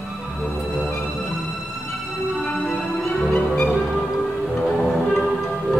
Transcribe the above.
(no speech)